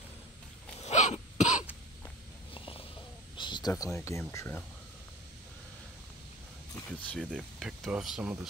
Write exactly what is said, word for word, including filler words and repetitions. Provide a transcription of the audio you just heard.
This is definitely a game trail. You can see they've picked off some of the